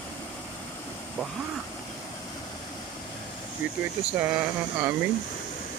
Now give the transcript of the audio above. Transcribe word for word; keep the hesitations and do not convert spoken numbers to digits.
Baha. Dito ito sa amin.